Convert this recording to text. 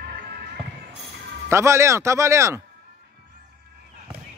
Tá valendo, tá valendo.